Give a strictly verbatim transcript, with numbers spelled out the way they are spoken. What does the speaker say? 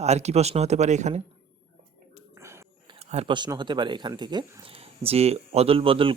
আর কি প্রশ্ন হতে পারে এখানে? আর প্রশ্ন হতে পারে এখান থেকে যে অদল বদল।